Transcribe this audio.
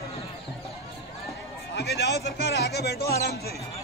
आगे जाओ सरकार, आगे बैठो आराम से।